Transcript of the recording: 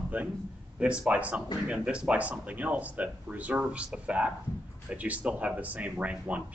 This by something, and this by something else that preserves the fact that you still have the same rank 1